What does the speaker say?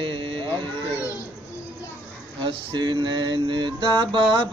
حسنین دا بابا۔